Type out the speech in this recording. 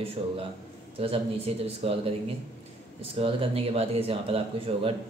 Show होगा। तो बस आप नीचे तरफ स्क्रॉल करेंगे। स्क्रॉल करने के बाद गाइस यहाँ पर आपको शो होगा।